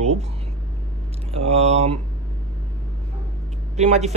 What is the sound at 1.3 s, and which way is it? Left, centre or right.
Speech, centre.